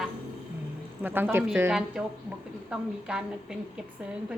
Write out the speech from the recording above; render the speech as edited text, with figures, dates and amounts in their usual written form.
บ่ต้องเก็บเซิง บ่ต้องมีก๋านจก บ่ต้องมีก๋านเป๋นเก็บเซิง เปิ้น